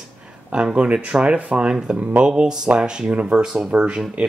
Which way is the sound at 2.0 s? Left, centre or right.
Right.